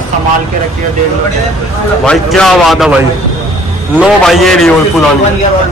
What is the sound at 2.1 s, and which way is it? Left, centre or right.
Speech, centre.